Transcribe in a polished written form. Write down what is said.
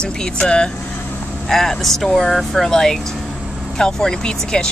Pizza at the store for like California Pizza Kitchen.